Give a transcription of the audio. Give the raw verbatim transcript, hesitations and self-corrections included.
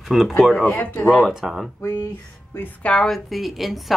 From the port of Roatan. We, we scoured the inside.